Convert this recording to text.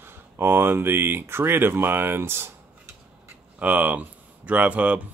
On the Creative Minds drive hub.